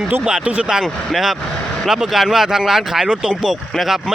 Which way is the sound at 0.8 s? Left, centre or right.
Centre.